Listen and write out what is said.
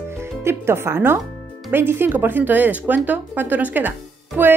Triptofano, 25% de descuento. ¿Cuánto nos queda? Pues